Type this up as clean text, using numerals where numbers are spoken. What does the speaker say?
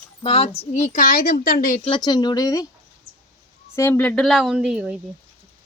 బాగా ఈ కాయ తెంపుతుంటే ఎట్లా వచ్చింది చూడు, ఇది సేమ్ బ్లడ్ లాగా ఉంది ఇగో ఇది.